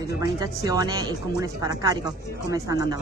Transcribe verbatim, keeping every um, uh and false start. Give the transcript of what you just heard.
Di urbanizzazione e il comune si farà carico, come sta andando avanti.